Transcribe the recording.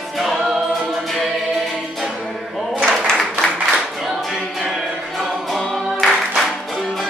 No, nay, never. No, nay, never, no more.